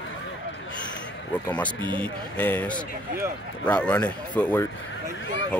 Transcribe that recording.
Work on my speed, hands, route running, footwork.